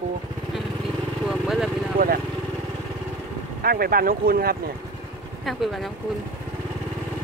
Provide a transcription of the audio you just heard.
นี่ท่วมเบิดแล้วพี่น้อง ท่วมแล้ว ทางไปบ้านน้องคุณครับเนี่ย ทางไปบ้านน้องคุณ